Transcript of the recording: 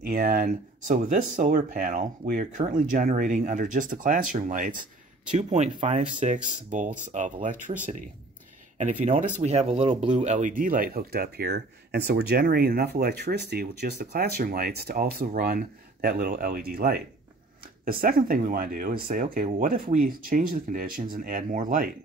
And so with this solar panel, we are currently generating under just the classroom lights 2.56 volts of electricity. And if you notice, we have a little blue LED light hooked up here. And so we're generating enough electricity with just the classroom lights to also run that little LED light. The second thing we want to do is say, okay, well, what if we change the conditions and add more light?